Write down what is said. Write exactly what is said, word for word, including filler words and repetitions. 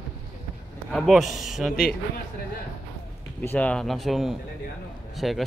Ah, bos, nanti bisa langsung saya kasih.